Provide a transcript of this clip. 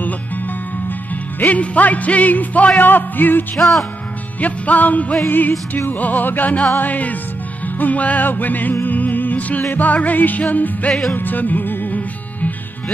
In fighting for your future, you found ways to organize where women's liberation failed to move.